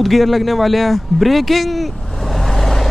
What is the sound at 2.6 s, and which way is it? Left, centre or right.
Vehicle, centre.